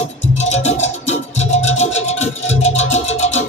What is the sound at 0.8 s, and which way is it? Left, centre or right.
Music, left.